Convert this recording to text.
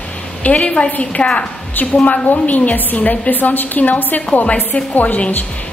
Ele vai ficar tipo uma gominha assim, dá a impressão de que não secou, mas secou, gente.